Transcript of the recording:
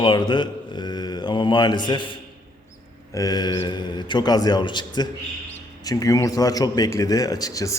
Vardı ama maalesef çok az yavru çıktı. Çünkü yumurtalar çok bekledi açıkçası.